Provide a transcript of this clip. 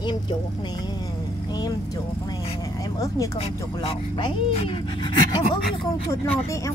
Em chuột nè, em chuột nè, em ướt như con chuột lột đấy. Em ướt như con chuột lột đi em.